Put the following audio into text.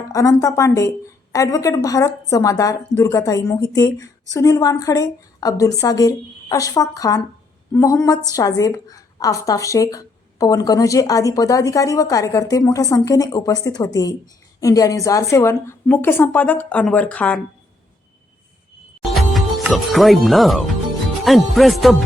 अनंता Pande, advocate Bharat जमादार, दुर्गाताई मोहिते, सुनील वानखडे, अब्दुल सागीर, अशफाक खान, मोहम्मद शाजेब, आफताब शेख, पवन कनोजे आदी पदाधिकारी व कार्यकर्ते मोठ्या संख्येने उपस्थित होते. India news R7, मुख्य संपादक Anwar Khan. Subscribe now and press the